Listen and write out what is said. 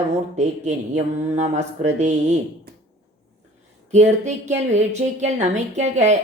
മൂർത്തിക്കിനിയും നമസ്കൃതി. കീർത്തിക്കൽ വീക്ഷിക്കൽ നമിക്കൽ.